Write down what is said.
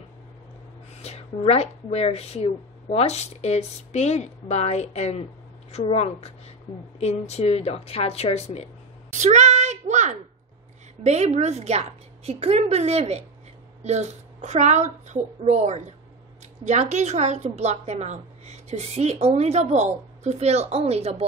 Right where he watched it speed by and shrunk into the catcher's mitt. Strike one! Babe Ruth gasped. He couldn't believe it. The crowd roared. Jackie tried to block them out, to see only the ball, to feel only the ball.